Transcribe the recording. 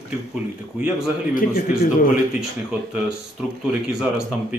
В політику. Як взагалі відноситесь до політичних от структур, які зараз там?